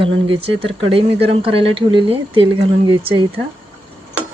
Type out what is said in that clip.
घालून घ्यायचं आहे. तर कढई मी गरम करायला ठेवलेली आहे, तेल घालून घ्यायचं आहे इथं.